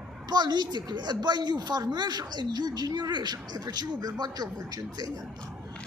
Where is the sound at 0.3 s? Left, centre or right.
Right.